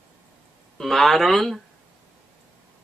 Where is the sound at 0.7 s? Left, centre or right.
Centre.